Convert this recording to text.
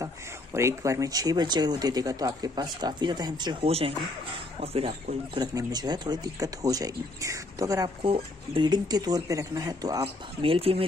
और एक बार में 6 बच्चे अगर वो दे देगा तो आपके पास काफ़ी ज़्यादा हैमस्टर हो जाएंगे और फिर आपको इनको रखने में जो है थोड़ी दिक्कत हो जाएगी। तो अगर आपको ब्रीडिंग के तौर पे रखना है तो आप मेल फीमेल।